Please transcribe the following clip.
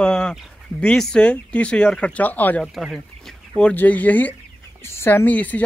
20 से 30 हज़ार खर्चा आ जाता है। और यही सेमी EC।